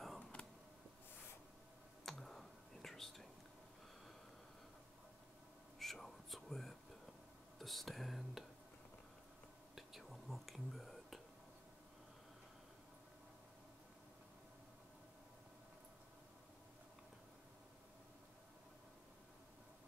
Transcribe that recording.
Um, ah, interesting. Charlotte's Web, The Stand, To Kill a Mockingbird.